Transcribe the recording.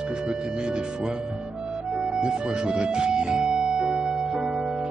Que je peux t'aimer des fois je voudrais crier.